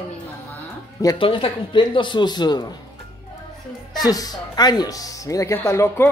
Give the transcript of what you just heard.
Mi mamá. Mi Toña está cumpliendo sus años. Mira, aquí está loco.